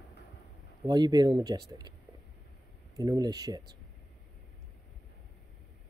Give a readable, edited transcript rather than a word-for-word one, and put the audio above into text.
Why are you being all majestic? You're normally shit.